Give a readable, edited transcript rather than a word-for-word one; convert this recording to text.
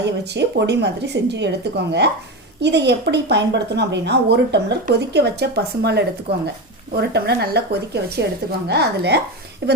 வச்சு பொடி மாதிரி செஞ்சு எடுத்துக்கோங்க. இதை எப்படி பயன்படுத்தணும் அப்படின்னா, ஒரு டம்ளர் கொதிக்க வச்ச பசும்பால் எடுத்துக்கோங்க. ஒரு டம்ளர் நல்லா கொதிக்க வச்சு எடுத்துக்கோங்க. அதில் இப்போ